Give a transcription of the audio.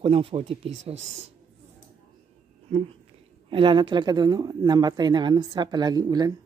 Ko ng 40 pesos. Wala na talaga doon, no? Namatay ng ano, sa palaging ulan.